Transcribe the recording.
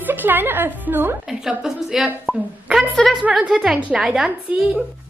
Diese kleine Öffnung. Ich glaube, das muss eher... Kannst du das mal unter dein Kleid anziehen?